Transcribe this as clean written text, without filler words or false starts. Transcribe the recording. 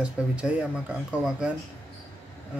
Brawijaya, maka engkau akan